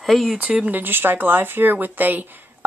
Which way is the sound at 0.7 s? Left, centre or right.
Right.